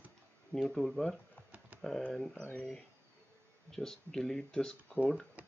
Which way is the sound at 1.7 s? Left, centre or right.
Right.